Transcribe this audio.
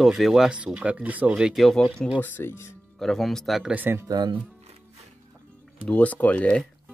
Dissolver o açúcar. Aqui dissolver aqui eu volto com vocês. Agora vamos estar acrescentando 2 colheres.